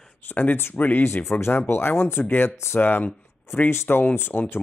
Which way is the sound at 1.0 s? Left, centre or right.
Left.